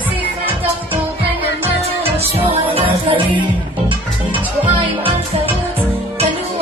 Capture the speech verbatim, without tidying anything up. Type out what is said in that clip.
הוסיף הדוקטור ואמר לו שמור על הכללים, שבועיים אל תרוץ, תנוח.